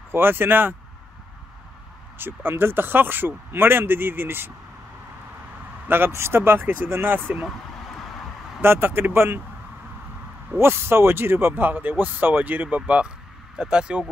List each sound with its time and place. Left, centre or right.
0.1 s speech: right
2.1 s speech: right
5.9 s speech: right
8.5 s speech: right
10.6 s speech: right; by 14.0 s centre